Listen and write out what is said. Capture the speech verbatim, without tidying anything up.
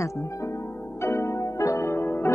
Seven.